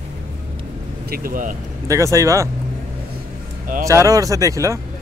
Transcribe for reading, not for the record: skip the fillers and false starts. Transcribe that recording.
ठीक बा। देखो सही बा। हाँ, चारों ओर से देख लो।